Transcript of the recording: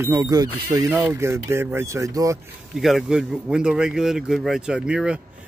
Is no good, just so you know. You got a bad right side door. You got a good window regulator, good right side mirror.